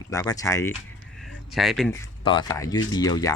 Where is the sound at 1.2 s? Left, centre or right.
Centre.